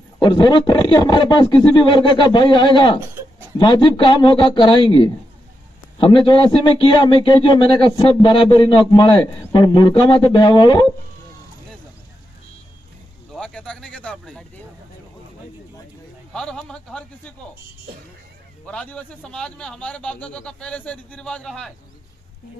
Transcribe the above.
और जरूरत पड़ेगी हमारे पास किसी भी वर्ग का भाई आएगा, वाजिब काम होगा, कराएंगे। हमने 84 में किया, मैं कह दियो, मैंने कहा सब बराबरी नो हक મળે, પણ મુડકા માથે બેહવા વાળો दोहा कहता कि नहीं कहता अपनी? हम हर किसी को, और आदिवासी समाज में हमारे बाप दादों का पहले से रीति रिवाज रहा है।